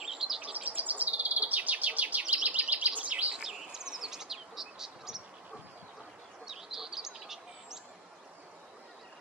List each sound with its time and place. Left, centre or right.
0.0 s bird: centre
0.4 s bird: right
3.3 s insect: centre
6.4 s bird: centre